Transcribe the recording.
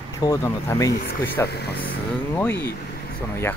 郷土のために尽くしたと、すごいその役。